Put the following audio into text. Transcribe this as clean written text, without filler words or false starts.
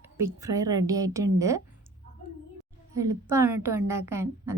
Pig fry ready ആയിട്ടുണ്ട്. എളുപ്പമാണ് കേട്ടോ ഉണ്ടാക്കാൻ.